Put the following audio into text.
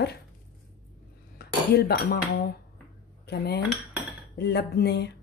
بيلبق معه كمان اللبنة.